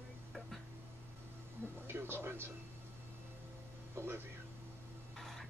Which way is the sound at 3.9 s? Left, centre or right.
Right.